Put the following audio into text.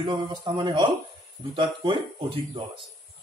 ব্যৱস্থা মানে হ'ল দুটাতকৈ অধিক দল আছে।